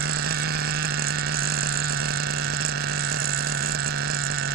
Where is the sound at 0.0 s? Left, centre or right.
Right.